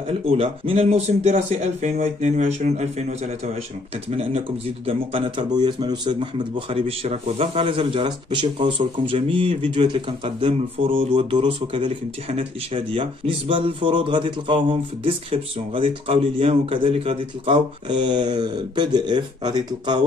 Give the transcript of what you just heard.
الأولى من الموسم الدراسي 2022-2023. كنتمنى أنكم تزيدوا دعموا قناة تربويات مع الأستاذ محمد البخاري بالاشتراك والضغط على زر الجرس باش يبقى يوصلكم جميع الفيديوهات اللي كنقدم، الفروض والدروس وكذلك الامتحانات الإشهادية. بالنسبة للفروض غادي تلقاوهم في ال description، غادي تلقاو les liens وكذلك غادي تلقاو ال PDF غادي تلقاو.